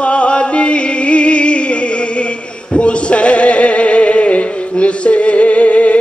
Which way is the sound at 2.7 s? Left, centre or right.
Left.